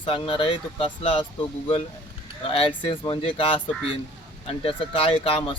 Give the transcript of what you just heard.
सांगणार आहे तो कसला असतो गुगल ॲडसेन्स, म्हणजे काय असतो पिन आणि त्याचं काय काम असतं.